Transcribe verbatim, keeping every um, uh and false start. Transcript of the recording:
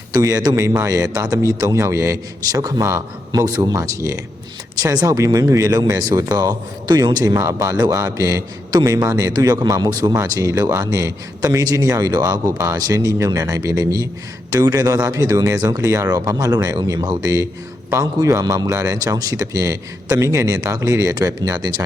သူရယ်သူ့မိန်းမရယ်သားသမီးသုံးယောက်ရယ်ယောက္ခမမုတ်ဆိုးမကြီးရယ်ခြံဆောက်ပြီးမွေးမြူရေးလုပ်မယ်ဆိုတော့သူ့ရုံးချိန်မှအပါလုပ်အားအပြင်သူ့မိန်းမနှင့်သူ့ယောက္ခမမုတ်ဆိုးမကြီးလုပ်အားနှင့်သမီးကြီးနှစ်ယောက်၏လုပ်အားကိုပါရင်းနှီးမြှုပ်နှံနိုင်ပေလိမ့်မည်။တူတည်းသောသားဖြစ်သူအငယ်ဆုံးကလေးကတော့ဘာမှလုပ်နိုင်ဦးမည်မဟုတ်သေး။ပေါင်းကူးရွာမှာမူလတန်းကျောင်းရှိသဖြင့်သမီးငယ်နှင့်သားကလေးတွေအတွက်ပညာသင်ကြား